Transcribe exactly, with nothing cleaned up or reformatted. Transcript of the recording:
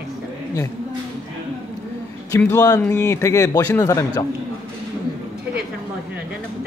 예. 김두한이 되게 멋있는 사람이죠. 책에서는 멋있는데.